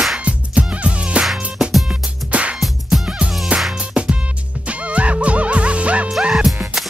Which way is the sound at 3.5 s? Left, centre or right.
Right.